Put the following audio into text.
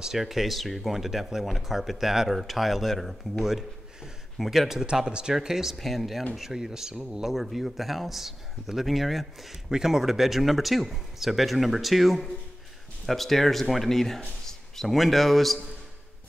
Staircase, so you're going to definitely want to carpet that or tile it or wood. When we get up to the top of the staircase, pan down and show you just a little lower view of the house, the living area. We come over to bedroom number 2. So bedroom number 2 upstairs is going to need some windows.